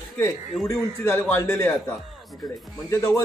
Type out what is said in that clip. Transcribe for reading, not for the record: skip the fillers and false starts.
Okay, एवढी उंची झाली, वाढलेली आहे आता इकडे, म्हणजे जवळ.